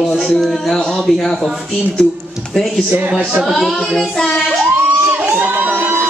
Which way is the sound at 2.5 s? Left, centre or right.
Centre.